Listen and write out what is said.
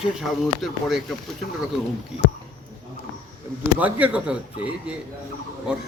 সার্বভৌমত্বের পরে একটা প্রচণ্ড রকম হুমকি। এবং দুর্ভাগ্যের কথা হচ্ছে যে।